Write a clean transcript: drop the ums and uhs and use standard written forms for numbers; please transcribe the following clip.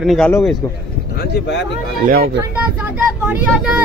निकालोगे इसको? हाँ जी, बाहर निकाल ले आओ फिर।